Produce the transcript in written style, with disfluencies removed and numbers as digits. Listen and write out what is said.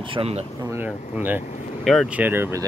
From the over there, from the yard shed over there.